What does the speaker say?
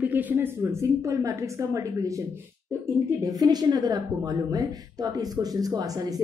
Multiplication है student, simple matrix का multiplication. तो इनकी डेफिनेशन अगर आपको मालूम है तो आप इस क्वेश्चन को आसानी से।